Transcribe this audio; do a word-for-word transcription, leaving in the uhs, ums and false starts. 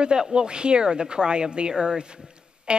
That will hear the cry of the earth.